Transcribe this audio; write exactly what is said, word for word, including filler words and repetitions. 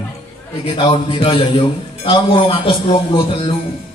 Iki tahun piro ya, Yung? Tahun wolung atus telung puluh telu.